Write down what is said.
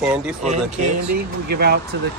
Candy for the kids. Candy we give out to the